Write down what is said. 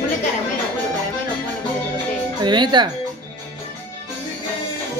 Ponle caramelo, Julio, caramelo, ponle porque te lo quede. Adrianita.